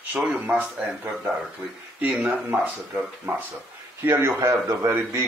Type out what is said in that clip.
So you must enter directly in masseter muscle. Here you have the very big